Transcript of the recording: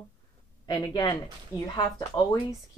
And again, you have to always keep